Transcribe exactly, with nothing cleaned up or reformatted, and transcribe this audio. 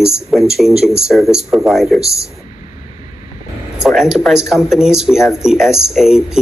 When changing service providers. For enterprise companies, we have the S A P.